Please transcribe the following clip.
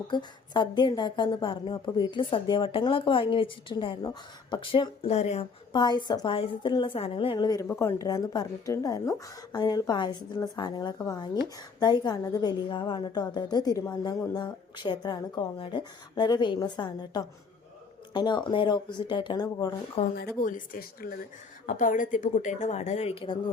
നമുക്ക് സദ്യ ഉണ്ടാക്കാമെന്ന് പറഞ്ഞു. അപ്പോൾ വീട്ടിൽ സദ്യവട്ടങ്ങളൊക്കെ വാങ്ങി വെച്ചിട്ടുണ്ടായിരുന്നു. പക്ഷേ എന്താ പറയുക, പായസത്തിലുള്ള സാധനങ്ങൾ ഞങ്ങൾ വരുമ്പോൾ കൊണ്ടുവരാമെന്ന് പറഞ്ഞിട്ടുണ്ടായിരുന്നു. അങ്ങനെ ഞങ്ങൾ പായസത്തിലുള്ള സാധനങ്ങളൊക്കെ വാങ്ങി. ഇതായി കാണുന്നത് വലിയകാവാണ് കേട്ടോ. അതായത് തിരുമാന്താംകുന്ന ക്ഷേത്രമാണ് കോങ്ങാട്. വളരെ ഫേമസ് ആണ് കേട്ടോ. അതിന് നേരെ ഓപ്പോസിറ്റായിട്ടാണ് കോങ്ങാട് പോലീസ് സ്റ്റേഷൻ ഉള്ളത്. അപ്പോൾ അവിടെ എത്തിയപ്പോൾ കുട്ടേന്റെ വട കഴിക്കണം എന്ന്.